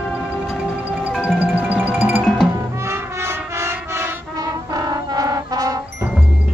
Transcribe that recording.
(no speech)